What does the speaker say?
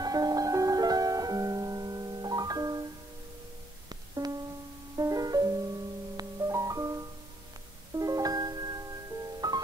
(no speech)